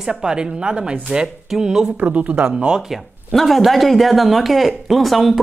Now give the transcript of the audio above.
Esse aparelho nada mais é que um novo produto da Nokia. Na verdade, a ideia da Nokia é lançar um